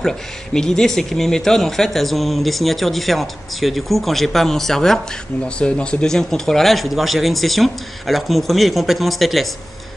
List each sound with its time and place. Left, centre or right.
0.0 s speech: centre